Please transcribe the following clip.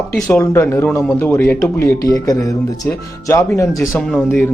ஆப்டிசோல்ன்ற நிறுவனம் வந்து ஒரு 8.8 ஏக்கர் இருந்துச்சு. ஜாபின் அண்ட் ஜிசம்னு வந்து